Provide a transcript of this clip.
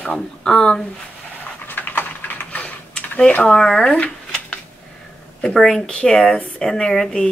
They are the brand Kiss, and they're the